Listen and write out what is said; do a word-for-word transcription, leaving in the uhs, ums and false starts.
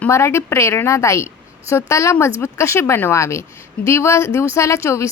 मराठी प्रेरणादायी. स्वतःला मजबूत कसे बनवावे? दिवस दिवसाला चोवीस.